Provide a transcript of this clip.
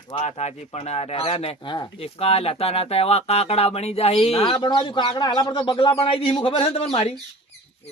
વાત સાચી, પણ અરે અરે ને એ કાલ હતા ને હતા એવા કાકડા બની જાય. ના બનવા દઉં કાકડા, હાલા પર તો બગલા બનાવી દી, હું ખબર છે ને તમને મારી.